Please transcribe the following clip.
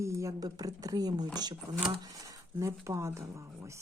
Якби притримують, щоб вона не падала. Ось.